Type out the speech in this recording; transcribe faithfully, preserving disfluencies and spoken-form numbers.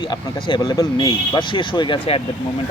আপনার কাছে অ্যাভেলেবেল নেই বা শেষ হয়ে গেছে at that moment.